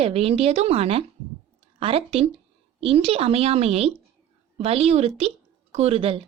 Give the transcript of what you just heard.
வேண்டியதுமான அறத்தின் இன்றியமையாமையை வலியுறுத்தி கூறுதல்.